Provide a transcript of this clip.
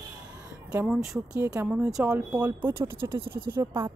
কেমন শুকিয়ে কেমন হয়েছে, অল্প অল্প ছোট ছোট ছোট ছোট পাতা।